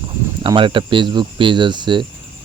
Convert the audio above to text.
আমার একটা Facebook page আছে।